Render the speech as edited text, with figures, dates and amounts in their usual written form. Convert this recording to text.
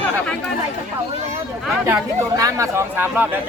หลังจากที่จมน้ำมาสองสามรอบแล้ว